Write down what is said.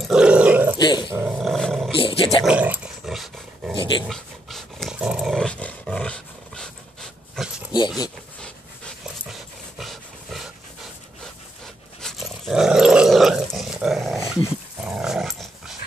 Yeah. Yeah, get that rope. Yeah, get it. Yeah, get it.